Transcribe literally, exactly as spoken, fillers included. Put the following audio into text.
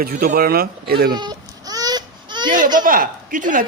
জুতো পরানো, এই দেখুন। কি হলো বাবা? কিছু না।